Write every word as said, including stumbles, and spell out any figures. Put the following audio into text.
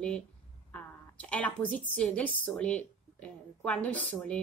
uh, cioè è la posizione del Sole eh, quando il Sole.